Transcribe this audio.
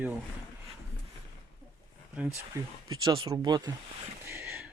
В принципі, під час роботи.